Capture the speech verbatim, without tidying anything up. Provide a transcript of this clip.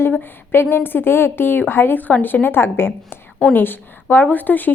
প্রেগনেন্সিতে একটি high risk কন্ডিশনে থাকবে। উনিশ, গর্ভস্থ শিশু।